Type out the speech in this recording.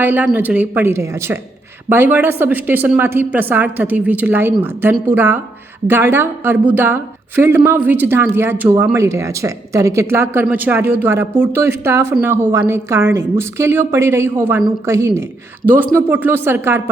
નજરે પડી રહ્યા છે. બાઈવાડા સબસ્ટેશનમાંથી પસાર થતી વીજ લાઇનમાં ધનપુરા, ગાડા, અર્બુદા ફિલ્ડમાં વીજ ધાંધિયા જોવા મળી રહ્યા છે, ત્યારે કેટલાક કર્મચારીઓ દ્વારા પૂરતો સ્ટાફ ન હોવાને કારણે મુશ્કેલીઓ પડી રહી હોવાનું કહીને દોષનો પોટલો સરકાર પર.